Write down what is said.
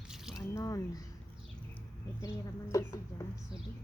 Anon. Kay 3 raman na siya. So di.